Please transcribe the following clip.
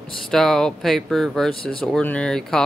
style paper versus ordinary